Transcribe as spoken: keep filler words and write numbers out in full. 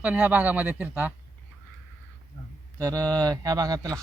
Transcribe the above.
पण ह्या भागामध्ये फिरता तर अ, ह्या भागातील.